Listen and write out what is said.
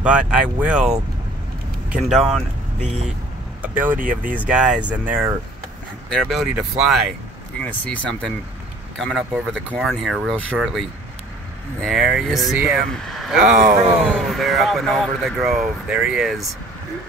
But I will condone the ability of these guys and their ability to fly. You're going to see something coming up over the corn here real shortly. There you see him. Oh, they're up and over the grove. There he is.